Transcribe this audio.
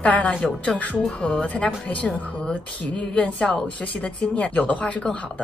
当然了，有证书和参加过培训和体育院校学习的经验，有的话是更好的。